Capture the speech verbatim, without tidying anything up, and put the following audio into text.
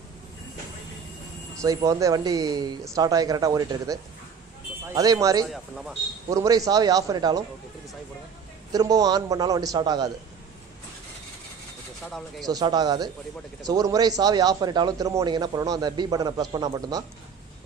So இப்போ வந்து வண்டி ஸ்டார்ட் ஆகி கரெக்டாக ஓடிட்டு இருக்குது. அதே மாதிரி ஒரு முறை சாவி ஆஃப் பண்ணிட்டாலும் திரும்பவும் ஆன் பண்ணாலும் வண்டி ஸ்டார்ட் ஆகாது. ஸோ ஸ்டார்ட் ஆகாது. ஸோ ஒரு முறை சாவி ஆஃப் பண்ணிட்டாலும் திரும்பவும் நீங்கள் என்ன பண்ணணும், அந்த பி பட்டனை ப்ரெஸ் பண்ணால் மட்டும்தான்.